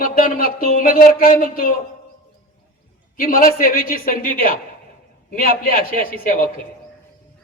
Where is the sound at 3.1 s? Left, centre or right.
Left.